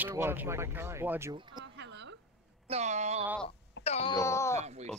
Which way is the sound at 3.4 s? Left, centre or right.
Left.